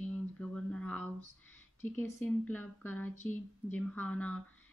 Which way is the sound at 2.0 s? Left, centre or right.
Centre.